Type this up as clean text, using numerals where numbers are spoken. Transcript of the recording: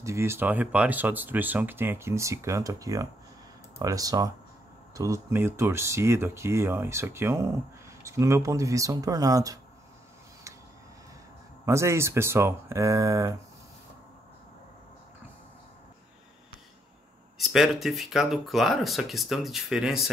De vista, ó, repare só a destruição que tem aqui nesse canto aqui, ó. Olha só, tudo meio torcido aqui, ó. Isso aqui no meu ponto de vista é um tornado. Mas é isso, pessoal. Espero ter ficado claro essa questão de diferença.